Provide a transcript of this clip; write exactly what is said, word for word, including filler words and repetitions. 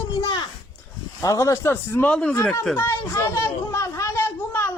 İna. Arkadaşlar, siz mi aldınız inekleri? Haram değil, halal bu mal, halal bu mal.